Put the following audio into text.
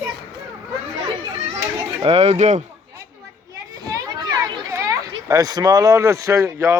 Evde. Esmalar da şey ya.